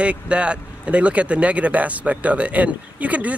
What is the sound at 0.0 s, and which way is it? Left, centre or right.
Speech, right.